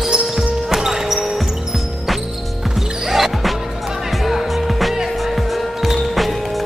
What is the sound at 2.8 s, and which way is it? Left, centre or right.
Music, centre.